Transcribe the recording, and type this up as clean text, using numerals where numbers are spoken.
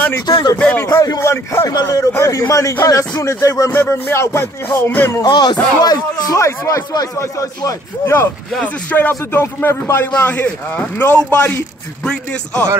Money, just a baby, hey, money, hey, my little baby money, and as soon as they remember me, I wipe their whole memory. Oh, swipe, swipe, swipe, swipe, swipe, swipe, swipe. Yo, this is straight off the dome from everybody around here. Nobody bring this up.